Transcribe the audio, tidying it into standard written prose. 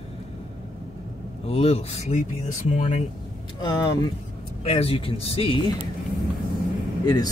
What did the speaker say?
A little sleepy this morning. As you can see, it is